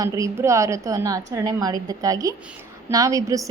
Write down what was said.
ಇಬ್ಬರು ಆ ವ್ರತವನ್ನು ಆಚರಣೆ ಮಾಡಿದ್ದಕ್ಕಾಗಿ ನಾವಿಬ್ಬರು.